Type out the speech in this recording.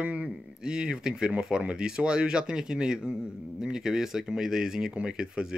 E eu tenho que ver uma forma disso. Eu já tenho aqui na minha cabeça aqui uma ideiazinha como é que é de fazer.